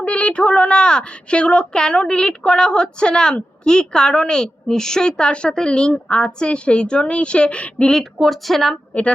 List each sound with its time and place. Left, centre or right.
0.0 s a woman's voice: left
8.2 s a woman's voice: centre